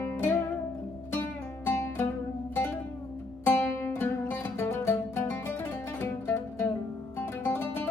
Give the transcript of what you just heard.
(no speech)